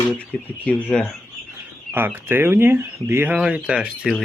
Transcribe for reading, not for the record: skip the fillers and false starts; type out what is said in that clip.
Білочки такі вже активні, бігають теж цілий.